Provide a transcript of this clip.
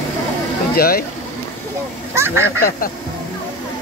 Enjoy? No.